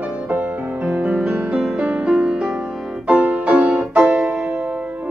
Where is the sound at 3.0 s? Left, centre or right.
Right.